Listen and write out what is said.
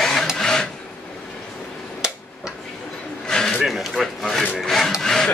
Время, хватит на время.